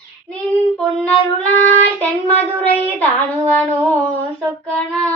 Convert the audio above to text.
நின் பொன்னருளால் தென்மதுரை தாணுவனோ சொக்கனா.